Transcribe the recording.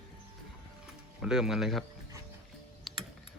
มาเริ่มกันเลยครับ